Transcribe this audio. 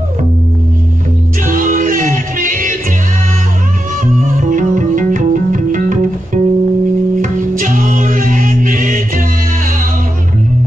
Don't let me down. Don't let me down.